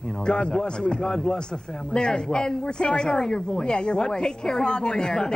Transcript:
God bless them and God bless the families as well. And we're sorry Take care of your voice. Yeah, your voice. Take care of your voice.